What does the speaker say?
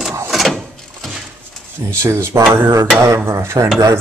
You see this bar here I've got? I'm going to try and drive